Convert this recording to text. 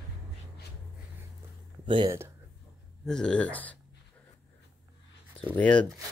Weird. What is this? It's a weird.